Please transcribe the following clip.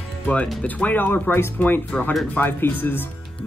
But the $20 price point for 105 pieces,